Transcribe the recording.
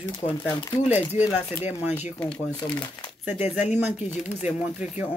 Content. Tous les yeux là, c'est des manger qu'on consomme là. C'est des aliments que je vous ai montré.